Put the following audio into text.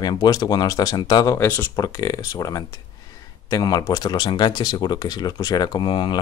Bien puesto cuando no está sentado. Eso es porque seguramente tengo mal puestos los enganches. Seguro que si los pusiera como en la